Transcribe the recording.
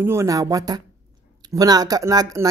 Na-agbata bụ na.